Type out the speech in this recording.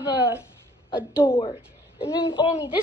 A door. And then follow me this.